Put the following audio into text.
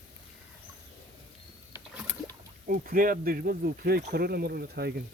উপরে আর দিস বুঝছো, উপরে খরলে মরলে থাই কিন্তু।